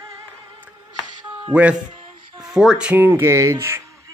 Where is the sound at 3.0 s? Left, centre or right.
Right.